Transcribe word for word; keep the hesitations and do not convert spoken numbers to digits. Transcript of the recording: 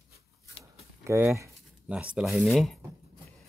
Oke, nah setelah ini.